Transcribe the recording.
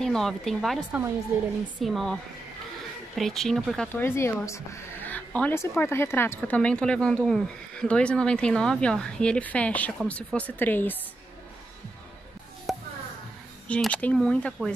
Tem vários tamanhos dele ali em cima, ó. Pretinho por 14 euros. Olha esse porta-retrato, que eu também tô levando um. 2,99, ó. E ele fecha como se fosse 3. Gente, tem muita coisa.